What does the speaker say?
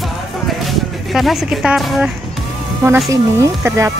Karena sekitar Monas ini terdapat